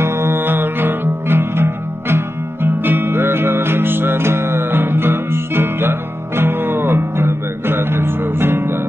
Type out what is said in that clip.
Δεν θα με ξανά στον τάφο, θα με κρατήσω ζωντανό.